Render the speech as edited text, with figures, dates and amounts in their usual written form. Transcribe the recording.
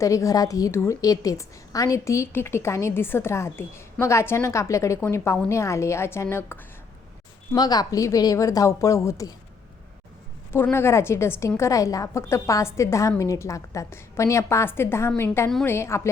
तरी घरात ही धूळ येतेच आणि ती ठिकठिकाणी दिसत राहते. मग अचानक आपल्याकडे कोणी पाहुणे आले अचानक, मग आपली वेळेवर धावपळ होते. पूर्ण घराची डस्टिंग करायला फक्त 5 ते 10 मिनिट लागतात, पण या 5 ते 10 मिनिटांमुळे आपल्या.